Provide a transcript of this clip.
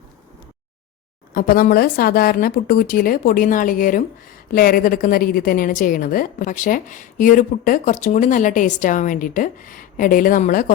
അപ്പോൾ നമ്മൾ സാധാരണ പുട്ടുകുറ്റിയിൽ പൊടിയും നാളികേരും ലെയർ ചെയ്തെടുക്കുന്ന രീതി തന്നെയാണ് ചെയ്യണത്. പക്ഷേ ഈ ഒരു പുട്ട് കുറച്ചും കൂടി നല്ല ടേസ്റ്റ് ആവാൻ വേണ്ടിയിട്ട് ഇടയിൽ നമ്മൾ